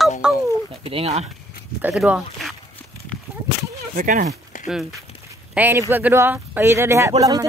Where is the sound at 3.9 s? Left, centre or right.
Right.